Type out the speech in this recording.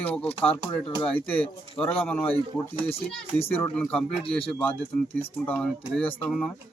ఒక కార్పొరేటర్గా అయితే త్వరగా మనం అవి పూర్తి చేసి సీసీ రోడ్లను కంప్లీట్ చేసే బాధ్యతను తీసుకుంటామని తెలియజేస్తా ఉన్నాం.